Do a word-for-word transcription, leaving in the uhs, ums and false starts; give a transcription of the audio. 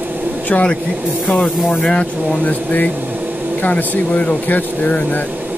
Try to keep the colors more natural on this bait and kind of see what it'll catch there in that.